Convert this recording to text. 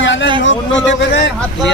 লোক বুঝতে পেরে।